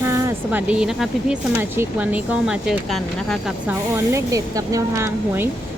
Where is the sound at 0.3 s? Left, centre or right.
Centre.